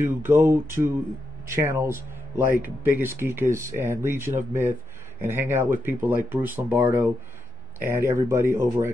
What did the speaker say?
To go to channels like Biggest Geekus and Legion of Myth and hang out with people like Bruce Lombardo and everybody over at